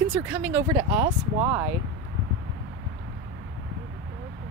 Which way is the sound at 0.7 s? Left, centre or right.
Right.